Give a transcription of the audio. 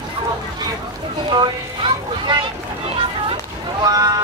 រសជាតិឈ្ងុយឆ្ងាញ់។ វ៉ា។